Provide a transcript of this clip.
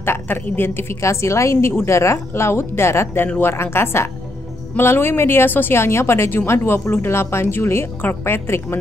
Tak teridentifikasi lain di udara, laut, darat, dan luar angkasa. Melalui media sosialnya pada Jumat 28 Juli, Kirkpatrick